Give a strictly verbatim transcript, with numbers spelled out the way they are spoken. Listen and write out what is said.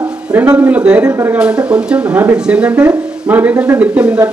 రెండోది మీలో ధైర్యం పెరగాలంటే కొంచెం హ్యాబిట్స్ ఏంటంటే మనం ఏంటంటే నిత్యం ఇందాక.